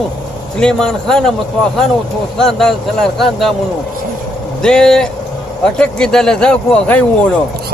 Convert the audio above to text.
سلیمان خان، متوا خان او توس خان، دا سلار خان دا مونو د اټک کې د لزاکو هغه وولو.